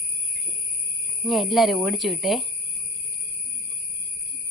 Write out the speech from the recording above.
ഞാൻ എല്ലാവരും ഓടിച്ചു വിട്ടേ.